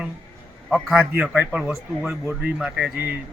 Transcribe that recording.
અખાદ્ય કંઈ પણ વસ્તુ હોય બોડી માટે જે.